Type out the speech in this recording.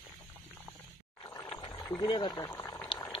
ଜିରେ ବାଟା।